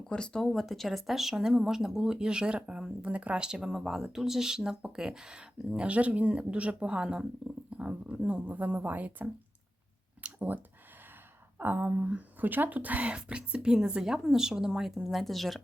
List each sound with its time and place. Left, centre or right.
0.0 s speech: centre; by 9.3 s right
10.2 s a sound: right
11.6 s speech: right; by 15.6 s centre